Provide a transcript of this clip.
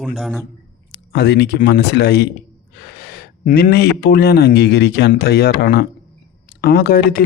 കൊണ്ടാണ്. അതെനിക്ക് മനസ്സിലായി. നിന്നെ ഇപ്പോൾ ഞാൻ അംഗീകരിക്കാൻ തയ്യാറാണ്. ആ കാര്യത്തിൽ.